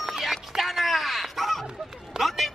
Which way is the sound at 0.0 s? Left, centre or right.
Centre.